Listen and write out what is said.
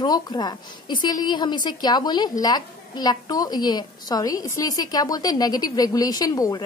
रोक रहा है, इसीलिए हम इसे क्या बोले, इसलिए इसे क्या बोलते हैं, नेगेटिव रेगुलेशन बोल रहे हैं।